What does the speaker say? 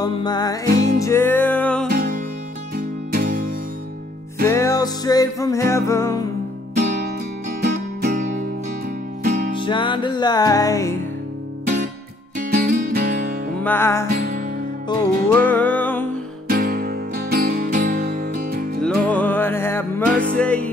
My angel fell straight from heaven, shined a light on my whole world. Lord have mercy.